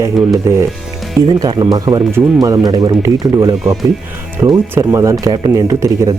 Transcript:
வெளியாகியுள்ளது. இதன் காரணமாக வரும் ஜூன் மாதம் நடைபெறும் T20 உலகக்கோப்பில் ரோஹித் சர்மா தான் கேப்டன் என்று தெரிகிறது.